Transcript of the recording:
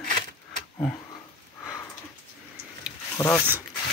О. Раз.